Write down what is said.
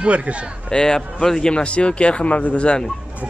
Πού έρχεσαι; Από πρώτη γυμνασίου και έρχομαι από την Κοζάνη. Από